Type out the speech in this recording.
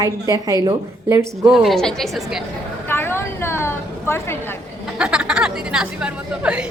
দেখাইলো। Let's go. কারণ boyfriend লাগবে। তুই তো নাসিবার মতো।